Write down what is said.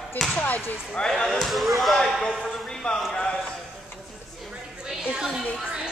Good try, Jason. All right, now this one's live. Go for the rebound, guys. If he makes it.